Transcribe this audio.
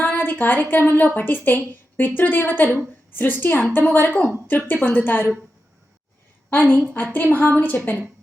కార్యక్రమంలో పఠిస్తే పితృదేవతలు సృష్టి అంతము వరకు తృప్తి పొందుతారు అని అత్రి మహాముని చెప్పెను.